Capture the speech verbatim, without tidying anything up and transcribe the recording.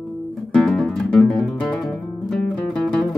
(no speech)